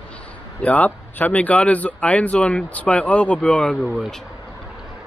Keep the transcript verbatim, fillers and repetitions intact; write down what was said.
Ja, ich habe mir gerade so einen so einen zwei Euro Burger geholt.